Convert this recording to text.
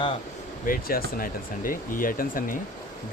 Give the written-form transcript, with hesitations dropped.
Wait చేస్తున్న items అండి. ఈ ఐటమ్స్ అన్నీ.